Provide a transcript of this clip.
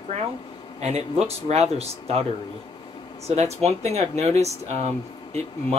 And it looks rather stuttery. So that's one thing I've noticed. It might